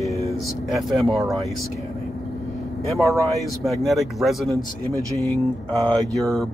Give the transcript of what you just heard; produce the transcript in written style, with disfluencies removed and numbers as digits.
Is fMRI scanning. MRI's magnetic resonance imaging, your